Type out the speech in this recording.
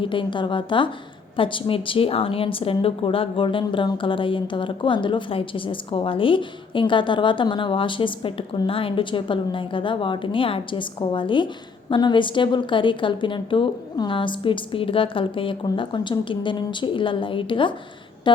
Heat అయిన తర్వాత పచ్చిమిర్చి, ఆనియన్స్ రెండు కూడా golden brown colour అయ్యేంత వరకు అందులో ఫ్రై చేసేసుకోవాలి. ఇంకా తర్వాత మనం వాష్ చేసి పెట్టుకున్న ఎండు చేపలు ఉన్నాయి కదా, వాటిని యాడ్ చేసుకోవాలి. మనం వెజిటేబుల్ కర్రీ కలిపినట్టు స్పీడ్ స్పీడ్గా కలిపేయకుండా కొంచెం కింద నుంచి ఇలా లైట్గా.